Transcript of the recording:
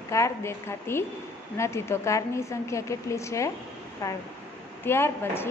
Car દેખાતી નથી. તો કારની સંખ્યા કેટલી છે? 5. ત્યાર પછી.